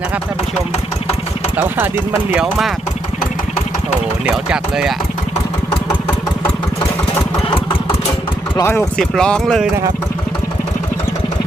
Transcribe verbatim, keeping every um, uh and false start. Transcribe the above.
นะครับท่านผู้ชม แต่ว่าดินมันเหนียวมาก โอ้โหเหนียวจัดเลยอะ ร้อยหกสิบร้องเลยนะครับ